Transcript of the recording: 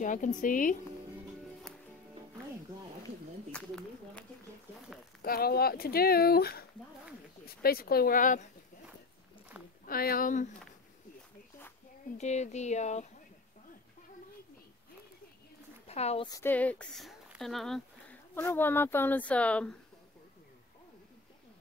Y'all can see. Got a lot to do. It's basically where I do the pile of sticks, and I wonder why my phone is.